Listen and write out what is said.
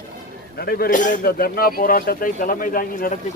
நடைபெறுகிற இந்த தர்ணா போராட்டத்தை தலைமை தாங்கி நடத்தி.